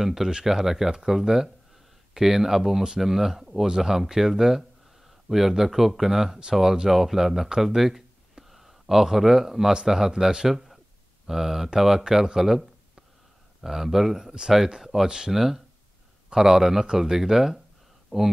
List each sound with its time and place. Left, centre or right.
0.0 s speech: centre
7.6 s a sound: centre
9.8 s speech: centre
10.5 s a sound: centre
11.2 s speech: centre
15.3 s speech: centre